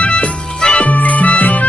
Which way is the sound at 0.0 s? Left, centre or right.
Left.